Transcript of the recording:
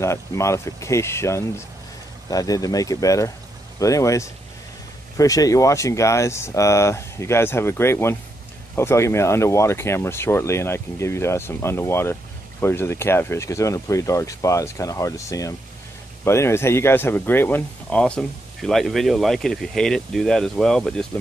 Modifications that I did to make it better. But anyways, appreciate you watching, guys. You guys have a great one. Hopefully I'll get me an underwater camera shortly and I can give you guys some underwater footage of the catfish, because they're in a pretty dark spot. It's kind of hard to see them. But anyways, hey, you guys have a great one. Awesome. If you like the video, like it. If you hate it, do that as well. But just let